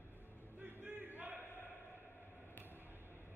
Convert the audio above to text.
2, 3,